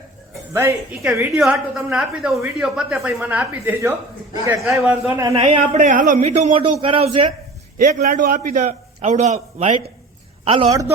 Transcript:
ભાઈ ઈ કે વિડીયો હાટું તમને આપી દઉં, વિડીયો પતે પછી મને આપી દેજો. ઈ કે કઈ વાંધો નહીં. અને અહીંયા આપણે હાલો મીઠું મોઢું કરાવશે. એક લાડુ આપી દે આવડો વ્હાઈટ. હાલો અડધો.